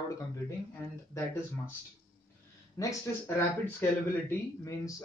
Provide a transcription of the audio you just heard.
Computing, and that is must. Next is rapid scalability, means